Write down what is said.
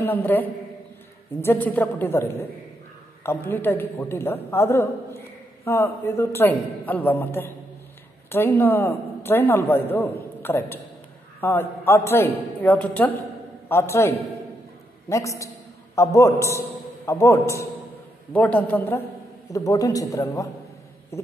ಅಂದರೆ ಇಂಜನ್ ಚಿತ್ರ ಕೊಟ್ಟಿದ್ದಾರೆ ಇಲ್ಲಿ, ಕಂಪ್ಲೀಟಾಗಿ ಕೊಟ್ಟಿಲ್ಲ, ಆದರೂ ಇದು ಟ್ರೈನ್ ಅಲ್ವಾ? ಮತ್ತು ಟ್ರೈನ್ ಅಲ್ವಾ ಇದು? Correct. A train, you have to tell a train. Next, a boat. A boat, boat ಅಂತಂದರೆ ಇದು ಬೋಟಿನ ಚಿತ್ರ ಅಲ್ವಾ? ಇದು.